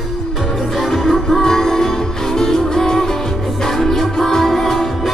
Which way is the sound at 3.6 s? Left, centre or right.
Centre.